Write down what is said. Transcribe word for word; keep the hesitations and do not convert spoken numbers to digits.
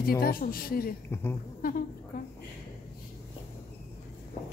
Этаж, он шире. Угу.